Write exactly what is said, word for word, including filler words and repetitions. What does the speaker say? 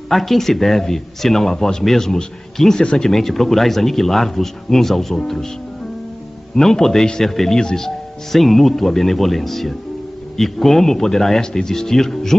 A quem se deve, senão a vós mesmos, que incessantemente procurais aniquilar-vos uns aos outros? Não podeis ser felizes sem mútua benevolência. E como poderá esta existir junto